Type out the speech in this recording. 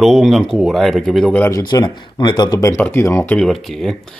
Propongo ancora, perché vedo che la recensione non è tanto ben partita, non ho capito perché.